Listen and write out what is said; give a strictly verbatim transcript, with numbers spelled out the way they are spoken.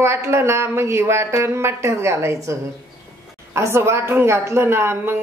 वाटलं ना मग ही वाटण मठ्ठ्यात घालायचं. असं वाटून घातलं ना मग.